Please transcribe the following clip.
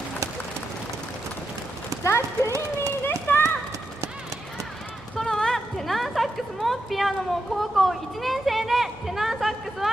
ザ・クイーンビーでした。ソロはテナーサックスもピアノも高校1年生で、テナーサックスは。